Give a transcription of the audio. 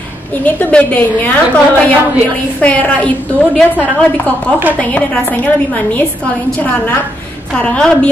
Ini tuh bedanya kalau yang Mellifera itu dia sarangnya lebih kokoh katanya dan rasanya lebih manis. Kalau yang Cerana sarangnya lebih